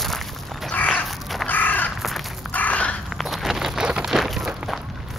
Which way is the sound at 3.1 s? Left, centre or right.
Centre.